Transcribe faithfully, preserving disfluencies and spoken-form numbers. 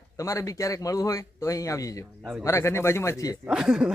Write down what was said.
તમારે બી ક્યારેક મળવું હોય તો અહીં આવી જજો, મારા ઘરની બાજુમાં જ છીએ.